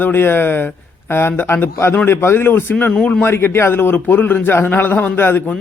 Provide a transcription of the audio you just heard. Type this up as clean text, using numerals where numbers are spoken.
அதனுடைய பகுதியில் ஒரு சின்ன நூல் மாதிரி கட்டி அதில் ஒரு பொருள் இருந்துச்சு. அதனால தான் வந்து அதுக்கு.